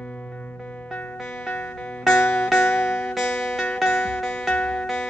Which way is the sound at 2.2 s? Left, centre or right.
Left.